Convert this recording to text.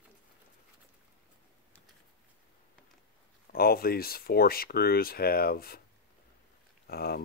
All these four screws have